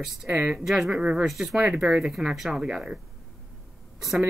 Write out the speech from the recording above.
And Judgment reversed, just wanted to bury the connection altogether. Somebody